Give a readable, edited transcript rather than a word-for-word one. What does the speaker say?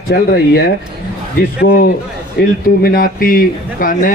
चल रही है, जिसको इल्तुमिनाती का नया।